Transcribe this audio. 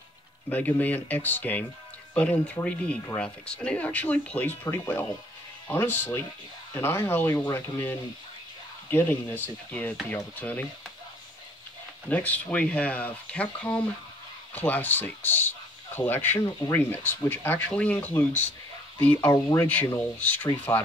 Mega Man X game, but in 3D graphics, and it actually plays pretty well, honestly, and I highly recommend getting this if you get the opportunity. Next we have Capcom Classics Collection Remix, which actually includes the original Street Fighter.